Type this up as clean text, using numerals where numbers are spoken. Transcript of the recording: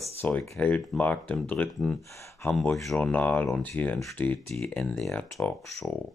Zeug hält, Markt im Dritten, Hamburg Journal und hier entsteht die NDR Talkshow.